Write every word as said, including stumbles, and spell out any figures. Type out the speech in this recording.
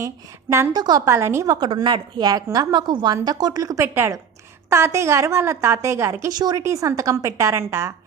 నందగోపాల్ అని ఒకడున్నాడు, ఏకంగా మాకు వంద కోట్లకు పెట్టాడు. తాతయ్య గారు వాళ్ళ తాతయ్య గారికి షూరిటీ సంతకం పెట్టారంట.